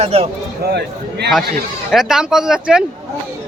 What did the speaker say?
খাসি। এর দাম কত যাচ্ছেন?